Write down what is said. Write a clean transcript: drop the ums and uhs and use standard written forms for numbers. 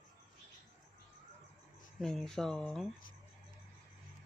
1 2